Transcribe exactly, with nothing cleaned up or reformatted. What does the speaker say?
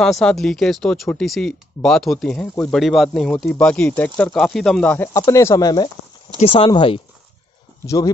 साथ साथ लीकेज तो छोटी सी बात होती है, कोई बड़ी बात नहीं होती। बाकी ट्रैक्टर काफ़ी दमदार है। अपने समय में किसान भाई जो भी।